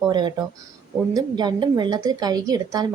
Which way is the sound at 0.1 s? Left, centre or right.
Centre.